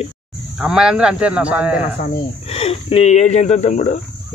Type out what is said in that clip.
అమ్మాయిలందరూ అంతే నా స్వామి. నీ ఏజ్ ఎంత తమ్ముడు?